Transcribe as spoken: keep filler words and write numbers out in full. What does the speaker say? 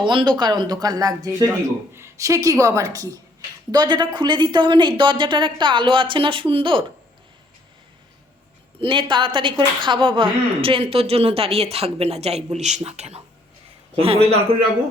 অন্ধকার অন্ধকার লাগছে এই দরজা। সে কি গো? সে কি গো আবার কি? দরজাটা খুলে দিতে হবে না? এই দরজাটার একটা আলো আছে না সুন্দর? নে তাড়াতাড়ি করে খা বাবা, ট্রেন তোর জন্য দাঁড়িয়ে থাকবে না, যাই বলিস না কেন। ফোন করে দাঁড় করে রাখবো।